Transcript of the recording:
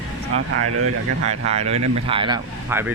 เอาถ่ายเลยอยากจะถ่ายถ่ายเลยนั่นไม่ถ่ายแล้วถ่ายไป